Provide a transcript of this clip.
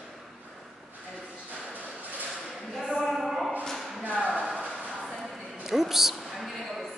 And it's Is that the one on the wall? No. I'll send you the info. Oops. I'm gonna go with.